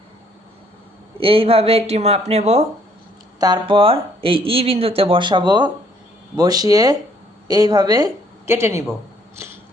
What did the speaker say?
এইভাবে একটি মাপ নেব, তারপর এই ই বিন্দুতে বসাবো, বসিয়ে এইভাবে কেটে নিব।